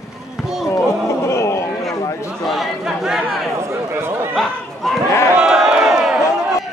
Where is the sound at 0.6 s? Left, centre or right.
Left.